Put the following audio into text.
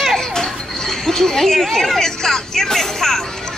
What you angry for? Give him his cup. Give him his cup.